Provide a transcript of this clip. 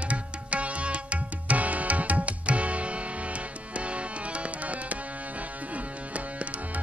(no speech)